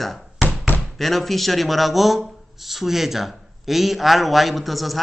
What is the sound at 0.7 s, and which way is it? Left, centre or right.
Knock, left.